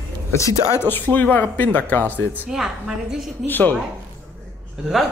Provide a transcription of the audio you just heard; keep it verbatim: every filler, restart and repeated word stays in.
Het ziet eruit als vloeibare pindakaas dit. Ja, maar dat is het niet Zo. Hoor. Het ruikt.